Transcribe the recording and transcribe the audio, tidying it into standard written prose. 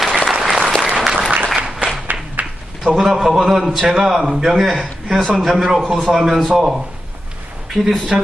더구나 법원은 제가 명예훼손 혐의로 고소하면서 PD수첩.